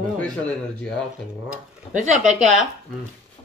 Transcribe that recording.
Special energia. ไม่ใช่ไปแก อืม.